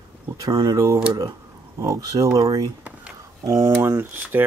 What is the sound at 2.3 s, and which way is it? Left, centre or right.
Speech, right.